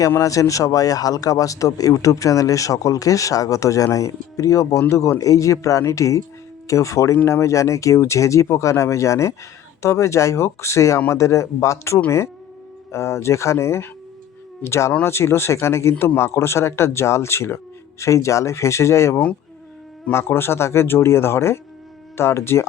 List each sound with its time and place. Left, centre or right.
0.2 s speech: left